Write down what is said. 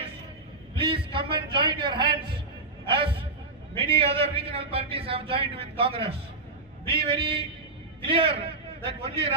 Please come and join your hands as many other regional parties have joined with Congress. Be very clear that only